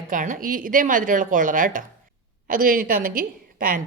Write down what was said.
നെക്കാണ്. ഈ ഇതേമാതിരിയുള്ള കോളറാണ് കേട്ടോ. അത് കഴിഞ്ഞിട്ടാണെങ്കിൽ പാൻറ്റ്.